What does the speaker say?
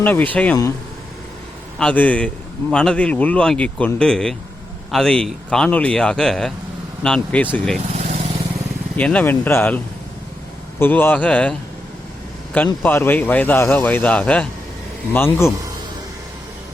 விஷயம் அது மனதில் உள்வாங்கிக் கொண்டு அதை காணொளியாக நான் பேசுகிறேன். என்னவென்றால், பொதுவாக கண் பார்வை வயதாக வயதாக மங்கும்.